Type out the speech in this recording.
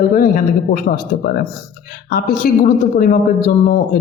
করেন, এখান থেকে প্রশ্ন আসতে পারে। আপেক্ষিক গুরুত্ব পরিমাপের জন্য।